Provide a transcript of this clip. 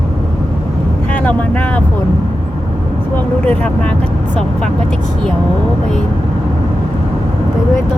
ถ้าเรามาหน้าฝน ช่วงฤดูทำนาก็สองฝั่งก็จะเขียวไปด้วยต้น